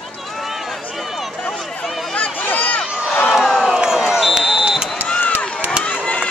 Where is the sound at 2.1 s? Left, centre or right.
Left.